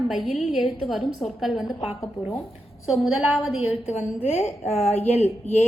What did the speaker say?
நம்ம இல் எழுத்து வரும் சொற்கள் வந்து பார்க்க போகிறோம். ஸோ முதலாவது எழுத்து வந்து எல்,